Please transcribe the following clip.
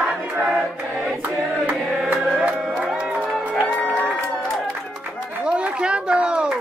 Blow your candle!